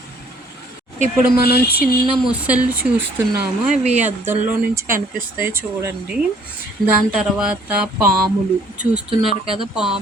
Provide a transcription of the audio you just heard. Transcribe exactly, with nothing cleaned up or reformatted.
ఇప్పుడు మనం చిన్న మొసళ్ళు చూస్తున్నాము. అవి అద్దంలో నుంచి కనిపిస్తాయి చూడండి. దాని తర్వాత పాములు చూస్తున్నారు కదా, పాము.